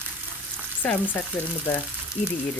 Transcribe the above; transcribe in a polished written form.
Sarımsaklarımı da iri iri.